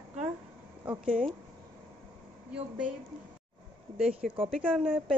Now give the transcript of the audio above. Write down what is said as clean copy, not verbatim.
Okay. Yo babe. देख के copy करना है।